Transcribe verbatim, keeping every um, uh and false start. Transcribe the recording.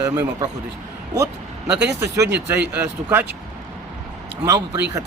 Мимо проходить. От, наконец-то сьогодні цей е, стукач мав би приїхати.